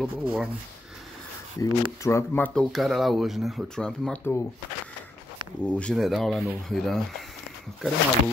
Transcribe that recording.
Global warming. E o Trump matou o cara lá hoje, né? O Trump matou o general lá no Irã. O cara é maluco.